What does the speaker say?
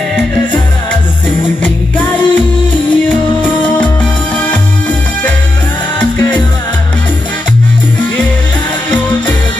Regresarás. Lo sé muy bien, cariño. Tendrás que llorar y en las noches.